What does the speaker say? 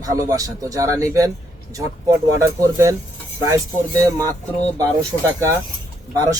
ভালোবাসা। তো যারা নেবেন ঝটপট অর্ডার করবেন। প্রাইস পড়বে মাত্র 1200 টাকা। 1200।